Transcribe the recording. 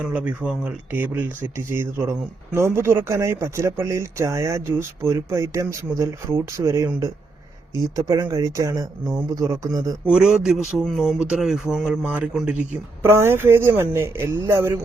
വിഭവങ്ങൾ ടേബിളിൽ സെറ്റ് ചെയ്തു തുടങ്ങും. നോമ്പ് തുറക്കാനായി പച്ചിലപ്പള്ളിയിൽ ചായ, ജ്യൂസ്, പൊരിപ്പ് ഐറ്റംസ് മുതൽ ഫ്രൂട്ട്സ് വരെയുണ്ട്. ഈത്തപ്പഴം കഴിച്ചാണ് നോമ്പ് തുറക്കുന്നത്. ഓരോ ദിവസവും നോമ്പുതുറ വിഭവങ്ങൾ മാറിക്കൊണ്ടിരിക്കും. പ്രായഭേദമന്യേ എല്ലാവരും.